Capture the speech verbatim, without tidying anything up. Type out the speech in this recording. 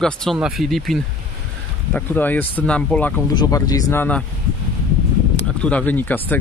Strona Filipin, ta, która jest nam Polakom dużo bardziej znana, a która wynika z tego,